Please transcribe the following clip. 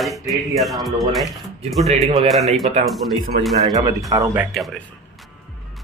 एक ट्रेड लिया था हम लोगों ने, जिनको ट्रेडिंग वगैरह नहीं पता है उनको नहीं समझ में आएगा, मैं दिखा रहा हूँ बैक कैमरे से।